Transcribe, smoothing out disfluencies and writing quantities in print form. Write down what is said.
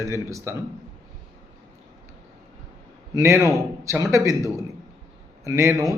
చదివి వినిపిస్తాను. నేను చెమట బిందువుని, నేను.